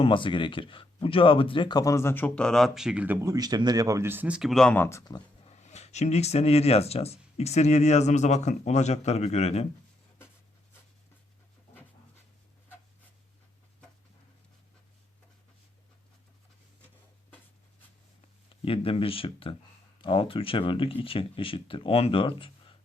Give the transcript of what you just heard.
Olması gerekir. Bu cevabı direkt kafanızdan çok daha rahat bir şekilde bulup işlemler yapabilirsiniz ki bu daha mantıklı. Şimdi x yerine 7 yazacağız. X yerine 7 yazdığımızda bakın olacakları bir görelim. 7'den 1 çıktı. 6 3'e böldük 2 eşittir. 14.